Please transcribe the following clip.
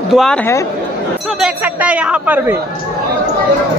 द्वार है, तो देख सकते हैं यहाँ पर भी।